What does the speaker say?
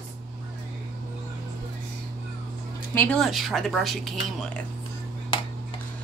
Maybe let's try the brush it came with.